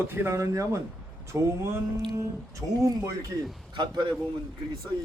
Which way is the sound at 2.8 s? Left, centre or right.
Right.